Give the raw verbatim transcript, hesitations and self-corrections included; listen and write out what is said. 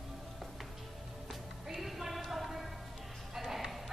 Are you with Microsoft Group? Okay.